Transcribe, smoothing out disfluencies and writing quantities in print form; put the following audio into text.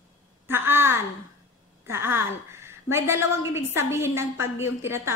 Taal. Taal. May dalawang ibig sabihin ng pag yung tinatawag.